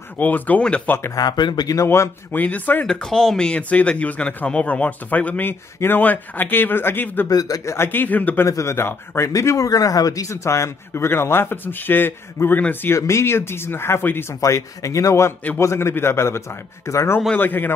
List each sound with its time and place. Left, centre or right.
0.2 s speech: left
1.1 s speech: left
1.8 s a man's voice: left
2.3 s speech: left
2.9 s speech: centre; by 7.2 s left
7.2 s speech: left
7.6 s speech: left
8.5 s a man's voice: left
9.3 s a man's voice: left
12.9 s a man's voice: left
14.4 s a man's voice: left
17.4 s speech: left